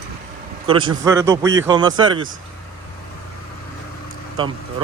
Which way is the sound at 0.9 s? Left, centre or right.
Centre.